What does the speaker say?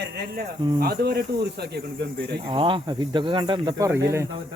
അതുവരെ ടൂറിസ്റ്റ് ആക്കിയേക്കണം ഗംഭീരായി. ആ, ഇതൊക്കെ കണ്ട എന്താ പറയല്ലേ.